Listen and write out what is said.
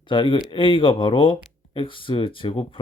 자, 이거 a가 바로 x제곱.